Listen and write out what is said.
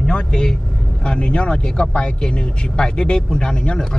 Nyob ces nws nyob no ces koj pais ces nws tsis pais deb deb puag nrad, nws nyob ntawm qhov.